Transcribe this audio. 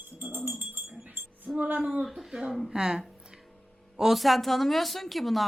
Sımılan olduk gari. Sımılan olduk diyorum. He. O sen tanımıyorsun ki bunu.